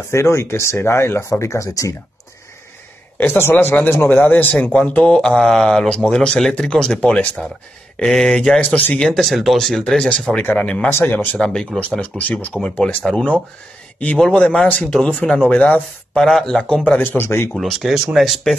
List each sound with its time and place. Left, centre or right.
0.1 s speech: left
3.2 s a man's voice: left
4.7 s speech: centre
9.0 s speech: centre
10.0 s speech: centre
10.9 s a man's voice: left
11.3 s speech: centre
12.0 s speech: left
12.6 s a man's voice: centre
16.2 s speech: centre
17.0 s a man's voice: left
17.6 s speech: centre